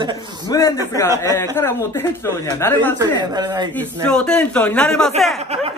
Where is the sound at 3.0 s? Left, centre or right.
Centre.